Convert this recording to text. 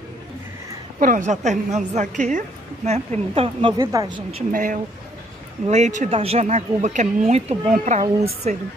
Pronto, já terminamos aqui, né? Tem muita novidade, gente. Mel, leite da Janaguba, que é muito bom para úlcera.